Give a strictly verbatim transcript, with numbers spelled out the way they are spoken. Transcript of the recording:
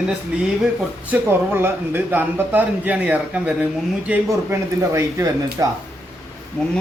ഇതിന്റെ സ്ലീവ് കുറച്ച് കുറവുള്ള ഉണ്ട്. ഇത് അൻപത്താറ് ഇഞ്ചാണ് ഇറക്കം വരുന്നത്. മുന്നൂറ്റി അമ്പത് റുപ്യാണ് ഇതിന്റെ റേറ്റ് വരുന്നത് കേട്ടോ. മുന്നൂ.